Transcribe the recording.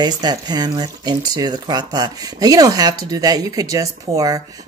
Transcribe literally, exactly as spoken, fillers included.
Place that pan with into the crock pot. Now you don't have to do that. You could just pour